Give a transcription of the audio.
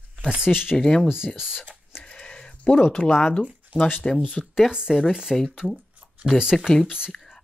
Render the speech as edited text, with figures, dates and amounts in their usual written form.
Assistiremos isso. Por outro lado, nós temos o terceiro efeito desse eclipse.